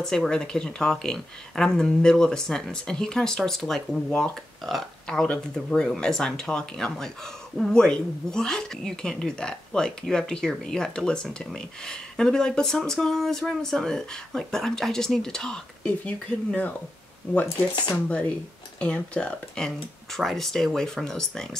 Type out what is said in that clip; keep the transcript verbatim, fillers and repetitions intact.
Let's say we're in the kitchen talking and I'm in the middle of a sentence and he kind of starts to like walk uh, out of the room as I'm talking. I'm like, wait, what? You can't do that. Like, you have to hear me. You have to listen to me. And they'll be like, but something's going on in this room and something. I'm like, but I'm, I just need to talk. If you could know what gets somebody amped up and try to stay away from those things.